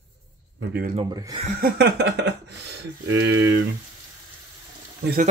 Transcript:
Me olvidé el nombre. Está.